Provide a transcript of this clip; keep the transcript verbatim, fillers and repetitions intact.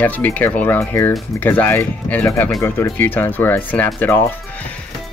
You have to be careful around here because I ended up having to go through it a few times where I snapped it off.